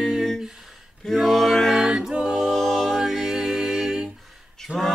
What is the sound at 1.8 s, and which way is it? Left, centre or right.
A capella, centre.